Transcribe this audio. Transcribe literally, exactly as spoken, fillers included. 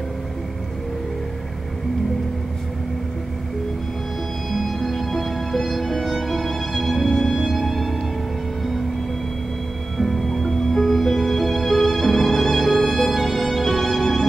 (no speech)